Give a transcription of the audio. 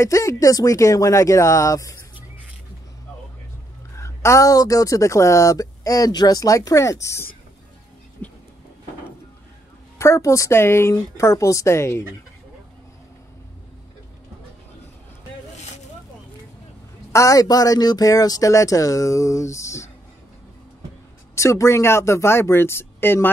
I think this weekend when I get off, I'll go to the club and dress like Prince. Purple stain, purple stain. I bought a new pair of stilettos to bring out the vibrance in my